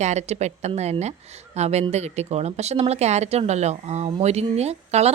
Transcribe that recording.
Carrot പെട്ടെന്ന് തന്നെ വെന്ത് കിട്ടിക്കോളും. പക്ഷെ നമ്മൾ ക്യാരറ്റ് ഉണ്ടല്ലോ മൊരിഞ്ഞ് കളർ.